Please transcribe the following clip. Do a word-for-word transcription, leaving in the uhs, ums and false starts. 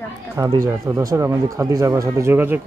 খাদিজা। তো দর্শক, আমাদের খাদিজা আপার সাথে যোগাযোগ।